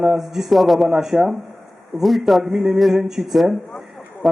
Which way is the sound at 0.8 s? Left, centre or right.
Centre.